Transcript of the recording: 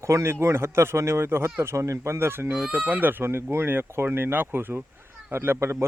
ખોળની ગુણ 1700ની હોય તો 1700ની, 1500ની હોય તો 1500ની ગુણ એક ખોળની નાખું છું. એટલે.